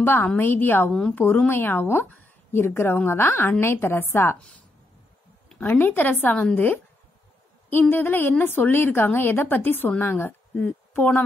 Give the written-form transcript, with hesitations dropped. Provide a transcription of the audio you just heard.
அமைதியாகவும் பொறுமையாகவும் இருக்கிறவங்க தான் அன்னை தெரசா. அன்னை தெரசா வந்து இந்த இதில் என்ன சொல்லியிருக்காங்க, எதை பற்றி சொன்னாங்க? போன